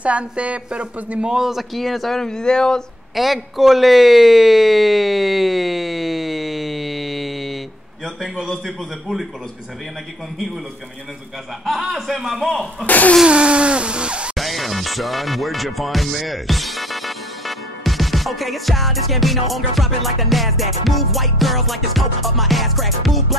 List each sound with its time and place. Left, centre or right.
0.0 s speech: right
1.3 s speech: centre
3.2 s speech: centre
11.6 s speech: centre
12.8 s a sound: left
13.2 s a sound: right
14.3 s music: centre